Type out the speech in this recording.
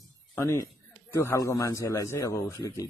अनि त्यो खालको मान्छेलाई चाहिँ अब उसले केही।